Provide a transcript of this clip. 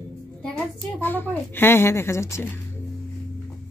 দেখা যাচ্ছে ভালো করে? হ্যাঁ হ্যাঁ, দেখা যাচ্ছে।